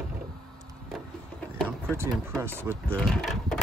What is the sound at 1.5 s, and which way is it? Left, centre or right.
Vehicle, centre.